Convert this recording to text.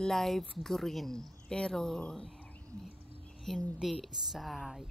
Live green, pero hindi sa